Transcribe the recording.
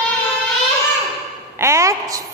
H.